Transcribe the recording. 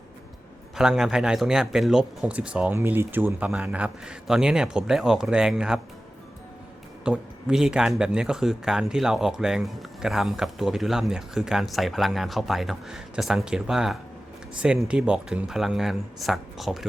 พลังงานภายในตรงนี้เป็นลบ 62 มิลลิจูลประมาณนะครับ ตอนนี้เนี่ยผมได้ออกแรงนะครับ ตรงวิธีการแบบนี้ก็คือการที่เราออกแรงกระทำกับตัวเพนดูลัมเนี่ยคือการใส่พลังงานเข้าไปเนาะ จะสังเกตว่า เส้นที่บอกถึงพลังงานศักย์ของเพนดู